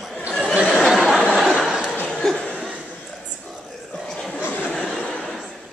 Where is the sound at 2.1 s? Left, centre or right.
Centre.